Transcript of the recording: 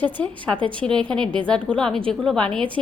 এসেছে। সাথে ছিল এখানে ডেজার্টগুলো, আমি যেগুলো বানিয়েছি।